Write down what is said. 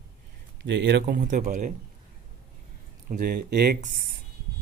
যে এরকম হতে পারে যে এক্স।